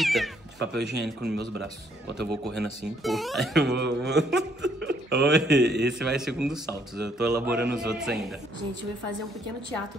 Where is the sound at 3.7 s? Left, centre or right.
Right.